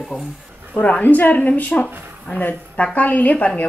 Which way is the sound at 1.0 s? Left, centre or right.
Left.